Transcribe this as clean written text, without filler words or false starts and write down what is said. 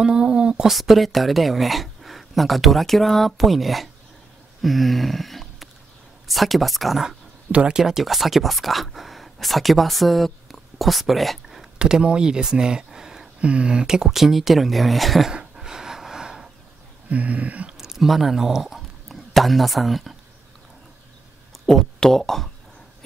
のコスプレってあれだよね。なんかドラキュラっぽいね。サキュバスかな。ドラキュラっていうかサキュバスか。サキュバスコスプレ。とてもいいですね。結構気に入ってるんだよね。マナの旦那さん、夫、